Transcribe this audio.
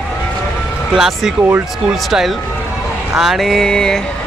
Classic old school style. आणि.